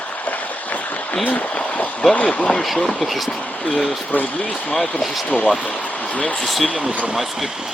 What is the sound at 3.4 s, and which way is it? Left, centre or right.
Speech, left.